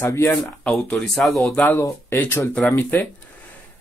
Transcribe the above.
Habían autorizado o dado hecho el trámite.